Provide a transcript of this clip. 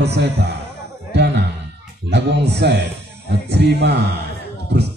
Seta Danang lakukan set terima.